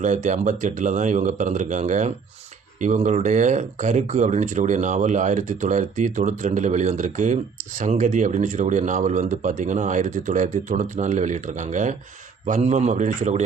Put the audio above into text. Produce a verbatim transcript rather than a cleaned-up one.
தொள்ளாயிரத்தி ஐம்பத்தி எட்டில் தான் இவங்க பிறந்திருக்காங்க. இவங்களுடைய கருக்கு அப்படின்னு சொல்லக்கூடிய நாவல் ஆயிரத்தி தொள்ளாயிரத்தி தொண்ணூற்றி ரெண்டில் வெளிவந்திருக்கு. சங்கதி அப்படின்னு சொல்லக்கூடிய நாவல் வந்து பார்த்திங்கன்னா ஆயிரத்தி தொள்ளாயிரத்தி தொண்ணூற்றி நாலில் வெளியிட்டிருக்காங்க. வன்மம் அப்படின்னு சொல்லக்கூடிய.